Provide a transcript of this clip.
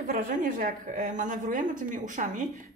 Wrażenie, że jak manewrujemy tymi uszami,